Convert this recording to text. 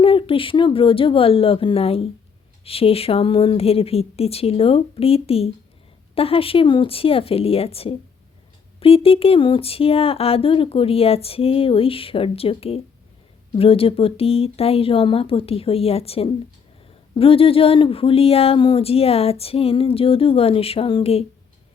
আর কৃষ্ণ ব্রজবল্লভ নাই, সে সম্বন্ধের ভিত্তি ছিল প্রীতি, তাহা সে মুছিয়া ফেলিয়াছে। প্রীতিকে মুছিয়া আদর করিয়াছে ঐশ্বর্যকে। ব্রজপতি তাই রমাপতি হইয়াছেন। ব্রজজন ভুলিয়া মজিয়া আছেন যদুগণ সঙ্গে।